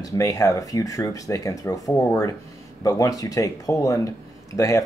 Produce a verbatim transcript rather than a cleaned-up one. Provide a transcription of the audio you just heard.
May have a few troops they can throw forward, but once you take Poland, they have